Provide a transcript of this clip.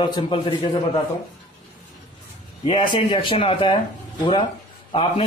Simple तरीके से बताता हूँ। ये ऐसे इंजेक्शन आता है पूरा, आपने।